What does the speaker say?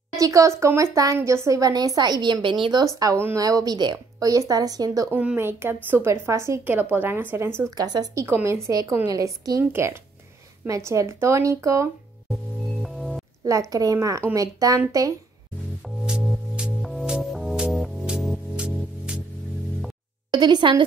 Chicos, ¿cómo están? Yo soy Vanessa y bienvenidos a un nuevo video. Hoy estaré haciendo un make-up súper fácil que lo podrán hacer en sus casas y comencé con el skincare. Me eché el tónico, la crema humectante. Utilizando